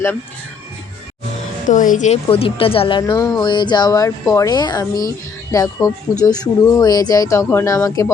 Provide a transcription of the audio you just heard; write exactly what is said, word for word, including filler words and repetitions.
তো এই যে প্রদীপটা জ্বালানো হয়ে যাওয়ার পরে আমি দেখো পুজো শুরু হয়ে যায়, তখন আমাকে।